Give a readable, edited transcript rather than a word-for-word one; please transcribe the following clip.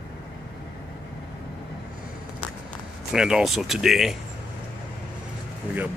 And also today, we got